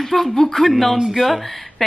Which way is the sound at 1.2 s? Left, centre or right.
Centre.